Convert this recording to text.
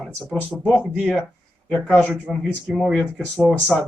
Просто Бог діє, як кажуть в англійській мові, є таке слово.